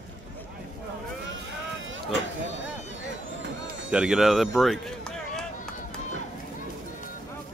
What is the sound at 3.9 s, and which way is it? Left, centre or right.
Speech, centre.